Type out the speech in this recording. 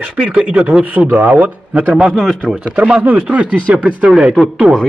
Шпилька идет вот сюда, вот, на тормозное устройство. Тормозное устройство из себя представляет вот тоже.